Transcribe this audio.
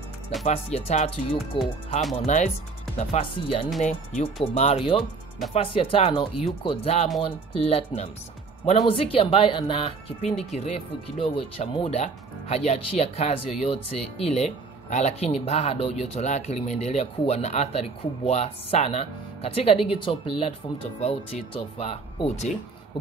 Nafasi ya tatu yuko Harmonize, nafasi ya nne yuko Mario, nafasi ya tano yuko Diamond Platnumz. Mwanamuziki ambaye ana kipindi kirefu kidogo cha muda hajaachia kazi yoyote ile, lakini bado joto lake limeendelea kuwa na athari kubwa sana katika digital platform tofauti tofauti.